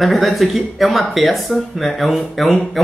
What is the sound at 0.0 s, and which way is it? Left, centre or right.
Speech, centre.